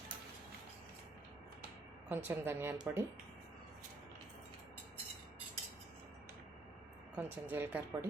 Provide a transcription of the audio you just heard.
కొంచెం ధనియాల పొడి, కొంచెం జీలకర్ర పొడి.